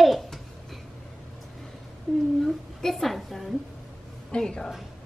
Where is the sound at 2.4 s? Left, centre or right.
Centre.